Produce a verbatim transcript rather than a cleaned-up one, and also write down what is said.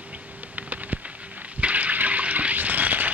(no speech)